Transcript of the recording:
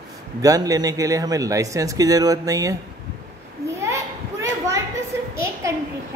Gun लेने के लिए हमें लाइसेंस की ज़रूरत नहीं है। ये पूरे वर्ल्ड में सिर्फ एक कंट्री है।